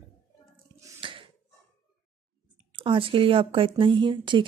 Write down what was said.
आज के लिए आपका इतना ही है, ठीक।